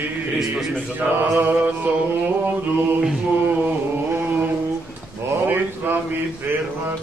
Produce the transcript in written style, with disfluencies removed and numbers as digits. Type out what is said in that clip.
Hristos među nama. Святому Духу, молитвами.